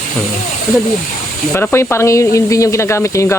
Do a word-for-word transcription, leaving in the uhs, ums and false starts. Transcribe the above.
Mm. Madali yan. Pero po yung parang yun, yun din yung ginagamit niya, yung